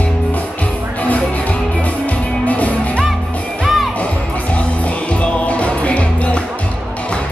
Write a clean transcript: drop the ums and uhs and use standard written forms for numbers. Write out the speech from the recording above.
Satt vi där och tänkte.